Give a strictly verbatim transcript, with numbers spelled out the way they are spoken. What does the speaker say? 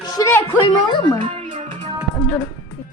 Şuraya koymalı mı? Dur.